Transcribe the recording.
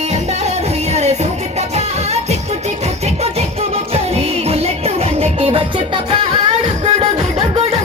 అందాల దుర్యారే చూపి తప్ప చిక్కు చిక్కు చిక్కు చిక్కు బుక్కని బుల్లెట్ బండకి వచ్చే తప్ప. డుగ్గు.